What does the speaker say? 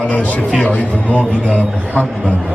على شفيع ذنوبنا محمد.